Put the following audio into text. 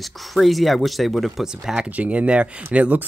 Crazy. I wish they would have put some packaging in there, and it looks